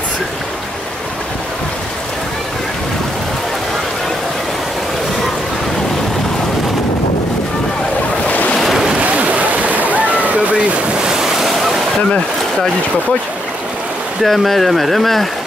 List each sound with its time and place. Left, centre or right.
8.5 s boat: centre
9.0 s splash: right
11.1 s waves: centre
14.2 s speech: centre